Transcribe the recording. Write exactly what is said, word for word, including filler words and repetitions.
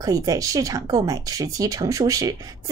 可以在市场购买时机成熟时。自。